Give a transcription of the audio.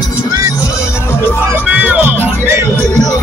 Amigo.